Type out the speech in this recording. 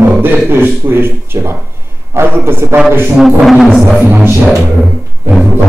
Odetă și tu ești ceva. Ajung că se bagă și un cont din ăsta financiar pentru toată.